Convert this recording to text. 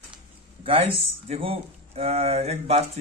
Guys देखो, एक बात।